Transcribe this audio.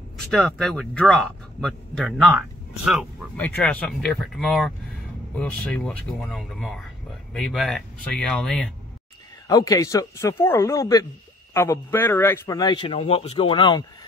stuff, they would drop, but they're not. So we may try something different tomorrow. We'll see what's going on tomorrow. But be back. See y'all then. Okay, so for a little bit of a better explanation on what was going on,